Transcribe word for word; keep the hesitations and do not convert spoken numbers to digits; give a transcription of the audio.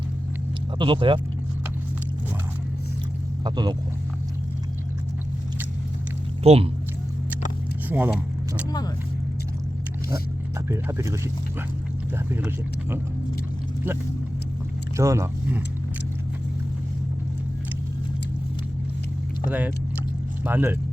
밥도 넣고요. 와. 밥도 넣고. 돔. 숭어돔. 흑마늘. 아, 하필 하필 이것이 하필 이것이. 어? 네. 전어. 음. 그다음에 마늘.